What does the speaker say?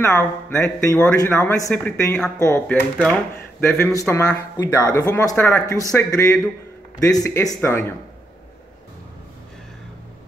Né? Tem o original, mas sempre tem a cópia. Então devemos tomar cuidado. Eu vou mostrar aqui o segredo desse estanho.